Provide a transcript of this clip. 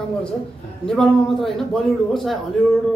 काम गर्छ। नेपालमा मात्र होइन, बलिउड होस् चाहे हलिउड।